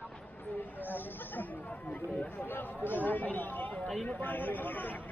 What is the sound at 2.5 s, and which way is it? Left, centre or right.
Run, left.